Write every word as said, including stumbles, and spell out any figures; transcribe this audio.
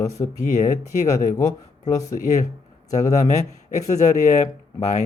플러스 b의 t가 되고 플러스 일. 자, 그 다음에 x 자리에 마이너스.